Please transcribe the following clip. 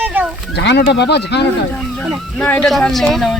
ঝান ওটা বাবা, ঝান ওটা। না, এটা ধান নেই না।